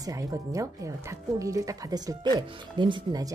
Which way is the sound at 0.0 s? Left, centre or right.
Centre.